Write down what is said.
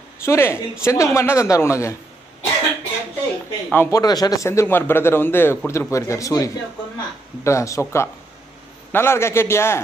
சூரிய, செந்தில்குமார் என்ன தந்தார் உனக்கு? அவன் போட்டிருக்க ஷர்ட்டை செந்தில்குமார் பிரதரை வந்து கொடுத்துட்டு போயிருக்காரு சூரிக்கு. சொக்கா நல்லா இருக்கா கேட்டியா?